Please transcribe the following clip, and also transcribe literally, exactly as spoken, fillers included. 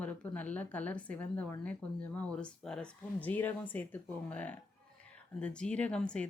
பருப்பு நல்லா கலர் சிவந்த உடனே கொஞ்சமாக ஒரு அரை ஸ்பூன் ஜீரகம் சேர்த்துக்கோங்க. அந்த ஜீரகம் சேர்த்து.